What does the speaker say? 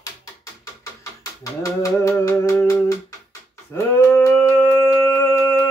And